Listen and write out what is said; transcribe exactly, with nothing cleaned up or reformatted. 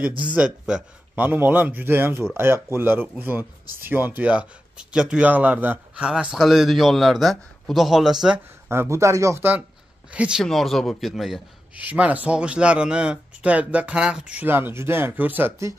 Jizzakda. Mana mol ham juda ham zo'r. Oyoq qo'llari uzun, istikon tuyoq, tikka tuyoqlardan, havas qiladiganlardan. Xudo xolasa, bu dargohdan hech kim norozi bo'lib ketmagan. Shu mana sog'ishlarini, tutayda qanaqa tushishlarini juda ham ko'rsatdik.